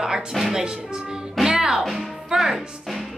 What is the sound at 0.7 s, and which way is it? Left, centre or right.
Music, right.